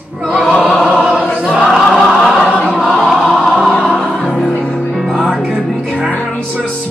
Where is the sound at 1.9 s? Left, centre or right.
Centre.